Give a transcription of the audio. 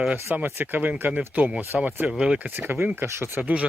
Сама цікавинка не в тому. Сама велика цікавинка, що це дуже.